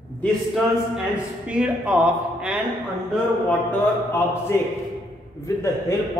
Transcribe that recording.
Distance and speed of an underwater object with the help.